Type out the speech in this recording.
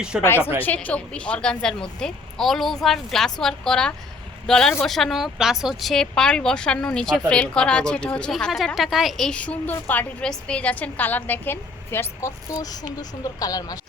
টাকা। প্রাইস হচ্ছে 24। অর্গানজার মধ্যে all over glass work করা, ডলার বসানো, প্লাস হচ্ছে পার্ল বসানো, নিচে ফ্রেল করা আছে। এটা হচ্ছে 1000 টাকায় এই সুন্দর পার্টি ড্রেস পেয়ে যাচ্ছেন। কালার দেখেন ভিউয়ার্স, কত সুন্দর সুন্দর কালার। মাস।